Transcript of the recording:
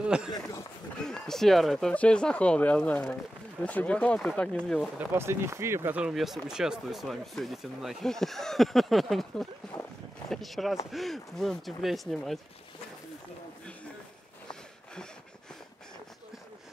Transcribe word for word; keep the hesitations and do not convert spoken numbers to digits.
Серый, это все из-за холода, я знаю. Если не холод, ты так не сбил. Это последний фильм, в котором я участвую с вами. Все, идите нахер. В следующий раз будем теплее снимать.